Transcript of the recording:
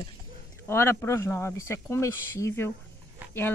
Ora pros nobis, isso é comestível. E ela